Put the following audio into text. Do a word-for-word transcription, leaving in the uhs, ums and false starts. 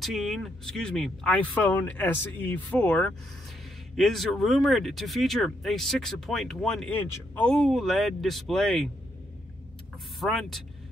Excuse me, iPhone S E four is rumored to feature a six point one inch OLED display, front.